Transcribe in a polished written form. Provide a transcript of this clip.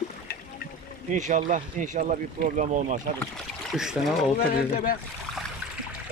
İnşallah, inşallah bir problem olmaz. Hadi. 3 tane olta birden.